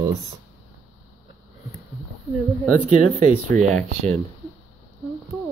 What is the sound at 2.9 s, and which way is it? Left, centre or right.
Speech, right.